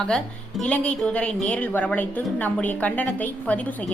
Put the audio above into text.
இலங்கை தூதரை நேரில் வரவழைத்து நம்முடைய கண்டனத்தை பதிவு செய்ய.